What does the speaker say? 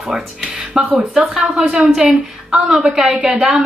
Wordt. Maar goed, dat gaan we gewoon zo meteen allemaal bekijken. Daarom